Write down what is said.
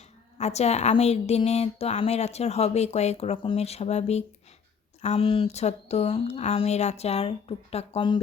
আচার আমের দিনে তো আমের আচার হবেই কয়েক রকমের, স্বাভাবিক। আম সত্ত্ব, আমের আচার টুকটাক কম।